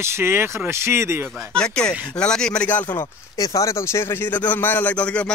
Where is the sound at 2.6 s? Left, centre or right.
Left.